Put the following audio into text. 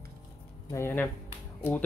Này anh em.